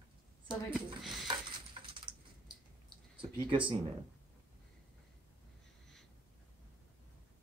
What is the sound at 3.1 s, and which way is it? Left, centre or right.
Speech, centre.